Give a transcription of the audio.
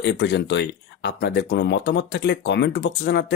এ পর্যন্তই। আপনাদের কোনো মতামত থাকলে কমেন্ট বক্সে জানাতে।